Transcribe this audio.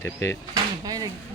Tepe.